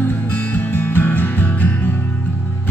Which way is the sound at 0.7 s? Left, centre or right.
Left.